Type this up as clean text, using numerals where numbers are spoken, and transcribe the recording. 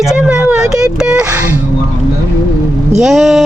Jom bawa kereta. Yeay.